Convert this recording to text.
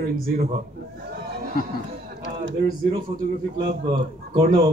In Ziro. There is Ziro Photography Club, corner.